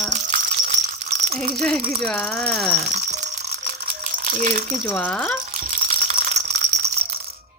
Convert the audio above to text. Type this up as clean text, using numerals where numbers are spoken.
아이고 좋아, 아이고 좋아. 이게 이렇게 좋아?